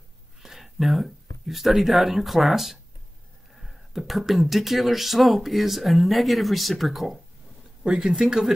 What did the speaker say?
Now, you've studied that in your class. The perpendicular slope is a negative reciprocal, or you can think of it